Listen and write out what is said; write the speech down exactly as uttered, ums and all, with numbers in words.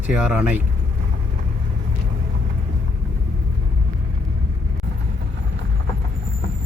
ஆறு அணை.